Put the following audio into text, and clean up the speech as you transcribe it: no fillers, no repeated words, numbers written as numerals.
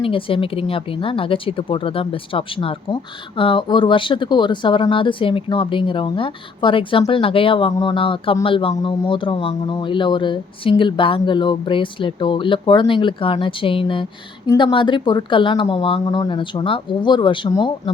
நீங்கள் சேமிக்கிறீங்க அப்படின்னா நகைச்சீட்டு போடுறது தான் பெஸ்ட் ஆப்ஷனாக இருக்கும். ஒரு வருஷத்துக்கு ஒரு சவரனாவது சேமிக்கணும் அப்படிங்கிறவங்க, ஃபார் எக்ஸாம்பிள் நகையாக வாங்கணும், நான் கம்மல் வாங்கணும், மோதிரம் வாங்கணும், இல்லை ஒரு சிங்கிள் பேங்கிளோ பிரேஸ்லெட்டோ இல்லை குழந்தைங்களுக்கான செயின், இந்த மாதிரி பொருட்கள்லாம் நம்ம வாங்கணும்னு நினச்சோன்னா ஒவ்வொரு வருஷமும்.